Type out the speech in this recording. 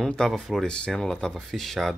Não estava florescendo, ela estava fechada.